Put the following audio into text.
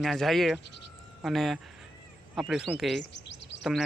ત્યાં જઈએ અને આપણે શું કહે તમને.